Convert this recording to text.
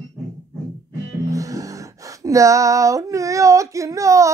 Now, New York, you know.